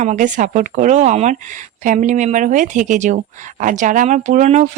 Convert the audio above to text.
আমাকে সাপোর্ট করো, আমার ফ্যামিলি মেম্বার হয়ে থেকে যেও। আর যারা আমার পুরনো